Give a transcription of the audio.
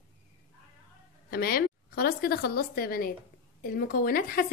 تمام، خلاص كده خلصت يا بنات المكونات.